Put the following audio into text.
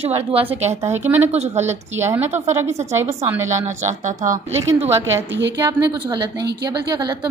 शिवार दुआ से कहता है कि मैंने कुछ गलत किया है, मैं तो फ़राह की सच्चाई बस सामने लाना चाहता था। लेकिन दुआ कहती है कि आपने कुछ गलत नहीं किया, बल्कि गलत तो।